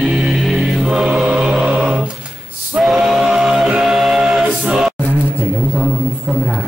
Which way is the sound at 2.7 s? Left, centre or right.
Centre.